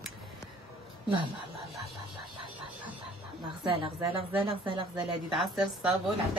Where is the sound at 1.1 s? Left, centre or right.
Centre.